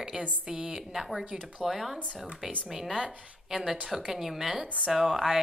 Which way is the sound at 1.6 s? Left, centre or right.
Centre.